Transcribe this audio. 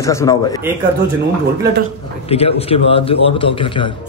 इसका सुना हुआ है। एक कर दो जुनून रोल प्लेटर, ठीक है। उसके बाद और बताओ क्या क्या है।